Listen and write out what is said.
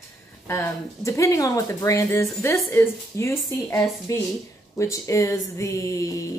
Depending on what the brand is, this is UCSB, which is the